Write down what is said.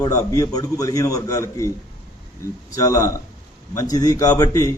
కూడా బడుగు బలహీన వర్గాలకి చాలా మంచిది. కాబట్టి.